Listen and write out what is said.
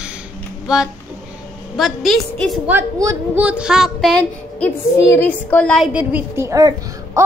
But this is what would happen if Ceres collided with the Earth.